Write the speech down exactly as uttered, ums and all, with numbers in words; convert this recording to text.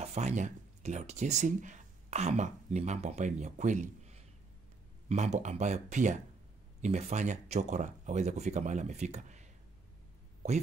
Anafanya clout chasing ama ni mambo ambayo ni ya kweli, mambo ambayo pia imefanya Chokora aweze kufika mahali amefika. Kwa hivyo.